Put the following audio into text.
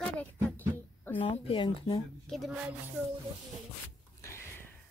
Zegarek taki. No, piękny. Kiedy mieliśmy urodziny.